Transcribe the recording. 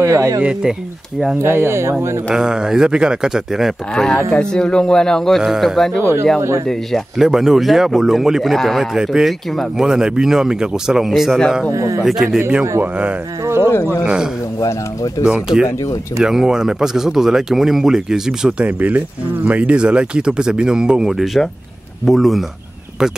Oyo aye te, ya ngai yango wana. Ah, eza mpe kaka na kati ya terrain ya papa. Ah, kasi olongo wana yango tobandi kolia yango déjà. Le bandi olia, bolongoli mpona permettre mpe mwana na bino ameka kosala mosala ekende bien quoi. Oyo nyonso olongwa na yango. Donc yango wana, mais parce que so tozalaki moni mbula ezwi biso temps ebele, ma idée ezalaki topesa bino mbongo déjà bolona.